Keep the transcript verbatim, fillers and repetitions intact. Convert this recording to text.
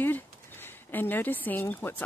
And noticing what's